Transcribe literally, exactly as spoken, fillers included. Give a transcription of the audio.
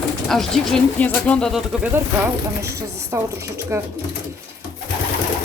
Aż dziw, że nikt nie zagląda do tego wiaderka, bo tam jeszcze zostało troszeczkę.